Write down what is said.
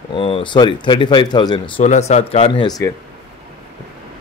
Sorry 35,000, 16-7 कान है इसके।